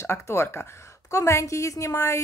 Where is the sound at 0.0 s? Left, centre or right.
Left.